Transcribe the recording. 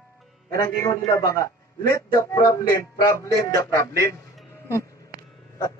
Kanang ingon nila ba nga, let the problem problem the problem.